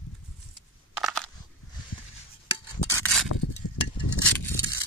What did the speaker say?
(no speech)